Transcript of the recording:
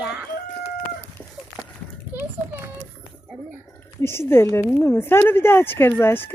Görüşürüz. İşi de ellerinde mi? Sonra bir daha çıkarız aşkım.